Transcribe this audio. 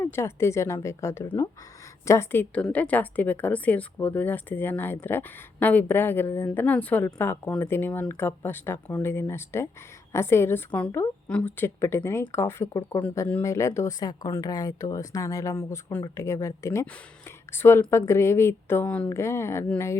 ಜಾಸ್ತಿ ಜನ ಬೇಕಾದ್ರೂ, ಜಾಸ್ತಿ ಇತ್ತು ಅಂದರೆ ಜಾಸ್ತಿ ಬೇಕಾದ್ರೂ ಸೇರಿಸ್ಬೋದು. ಜಾಸ್ತಿ ಜನ ಇದ್ದರೆ. ನಾವಿಬ್ಬರೇ ಆಗಿರೋದ್ರಿಂದ ನಾನು ಸ್ವಲ್ಪ ಹಾಕ್ಕೊಂಡಿದ್ದೀನಿ, 1 ಕಪ್ ಅಷ್ಟು ಹಾಕ್ಕೊಂಡಿದ್ದೀನಿ ಅಷ್ಟೇ. ಸೇರಿಸ್ಕೊಂಡು ಮುಚ್ಚಿಟ್ಬಿಟ್ಟಿದ್ದೀನಿ. ಕಾಫಿ ಕುಡ್ಕೊಂಡು ಬಂದಮೇಲೆ ದೋಸೆ ಹಾಕ್ಕೊಂಡ್ರೆ ಆಯಿತು. ಸ್ನಾನ ಎಲ್ಲ ಮುಗಿಸ್ಕೊಂಡು ಒಟ್ಟಿಗೆ ಬರ್ತೀನಿ. ಸ್ವಲ್ಪ ಗ್ರೇವಿ ಇತ್ತು ಅವನಿಗೆ ನೈಟ್.